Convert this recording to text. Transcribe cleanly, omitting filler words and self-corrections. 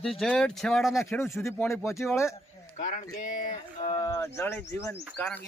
છેડ છેવાડાના ખેડૂત સુધી પાણી પહોંચી વળે. કારણ કે જળ એ જીવન, કારણ કે.